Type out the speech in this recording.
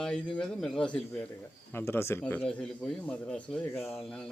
ఇది మీద మద్రాసు వెళ్ళిపోయారు ఇక. మద్రాసు వెళ్ళిపోయారు. మద్రాసు వెళ్ళిపోయి మద్రాసులో ఇక వాళ్ళ.